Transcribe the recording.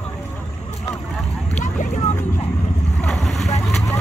Stop picking on me.